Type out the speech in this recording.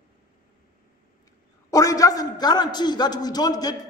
Or it doesn't guarantee that we don't get